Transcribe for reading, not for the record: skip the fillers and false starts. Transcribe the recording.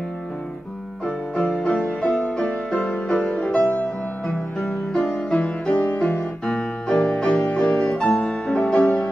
(no speech)